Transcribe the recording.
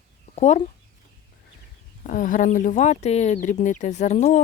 Корм, гранулювати, дрібнити зерно.